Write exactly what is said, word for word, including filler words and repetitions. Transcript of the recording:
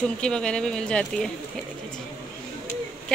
झुमकी वगैरह भी मिल जाती है। ये देखिए जी।